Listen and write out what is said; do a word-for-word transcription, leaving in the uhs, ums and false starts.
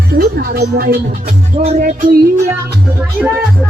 সোনার ময়না করে তুইয়া।